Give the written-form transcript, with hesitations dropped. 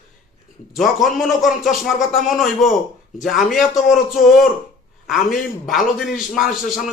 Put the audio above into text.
যখন মনে করেন চশমার কথা মনে হইব যে আমি এত বড় চোর, আমি ভালো জিনিস মানুষের সামনে।